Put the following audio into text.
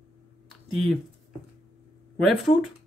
Die Grapefruit.